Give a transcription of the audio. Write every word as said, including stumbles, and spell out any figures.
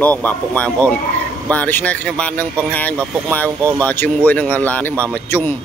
ងបាទពុកម៉ែបងប្អូនបាទដូច្នេះខ្ញុំបាននឹងបង្ហាញបាទពុកម៉ែបងប្អូនបាទជាមួយនឹងឡាននេះបាទមកជុំ។